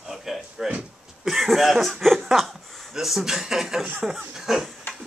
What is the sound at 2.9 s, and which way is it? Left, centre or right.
Speech, centre.